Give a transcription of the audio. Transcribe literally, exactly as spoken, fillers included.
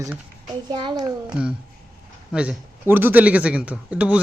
এই যে। হুম, এই যে উর্দুতে লিখেছে, কিন্তু একটু বুঝে।